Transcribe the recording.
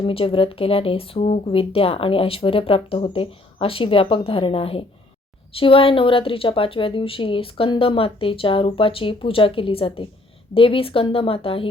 व्रत केल्याने सुख, विद्या आणि ऐश्वर प्राप्त होते अशी व्यापक धारणा आहे. शिवाय नवरात्रीच्या पाचव्या दिवशी स्कंदमातेच्या रूपाची पूजा केली जाते. देवी स्कंदमाता ही.